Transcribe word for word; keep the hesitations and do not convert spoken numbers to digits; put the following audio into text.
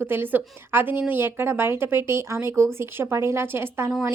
తెలుసు. అది నేను ఎక్కడ బయటపెట్టి ఆమెకు శిక్ష పడేలా చేస్తాను అని.